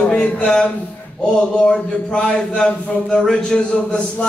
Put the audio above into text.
Meet them. Oh Lord, deprive them from the riches of the